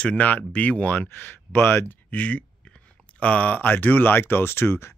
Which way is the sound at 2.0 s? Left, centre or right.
Left.